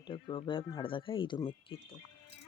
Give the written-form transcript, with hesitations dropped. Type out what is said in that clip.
Grow bag ಮಾಡಿದಾಗ ಇದು ಮಿಕ್ಕಿತ್ತು.